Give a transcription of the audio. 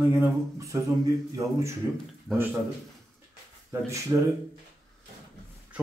Yine bu sezon bir yavru uçuruyor. Başladı. Ya dişileri.